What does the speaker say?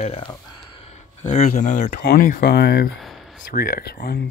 It out. There's another 25 3X. 1,